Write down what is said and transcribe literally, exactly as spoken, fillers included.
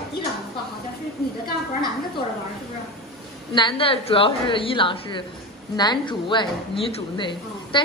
伊朗的话，好像是女的干活，男的坐着玩，是不是？男的主要是伊朗是男主外女主内，但。